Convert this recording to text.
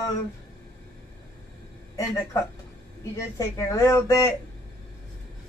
In the cup. You just take a little bit.